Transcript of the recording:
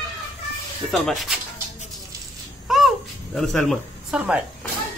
ഇത് സൽമാൻ. ഇതാണ് സൽമാൻ. സൽമാൻ.